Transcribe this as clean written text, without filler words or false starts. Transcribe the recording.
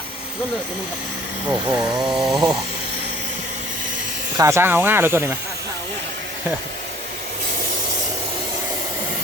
รถเลิศตัวนึงครับ โอ้โห ขาช้างเอาง่าเลยตัวนี้ไหม ขาเอาง่ายครับ